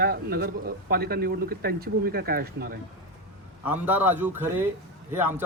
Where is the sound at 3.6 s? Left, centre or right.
Centre.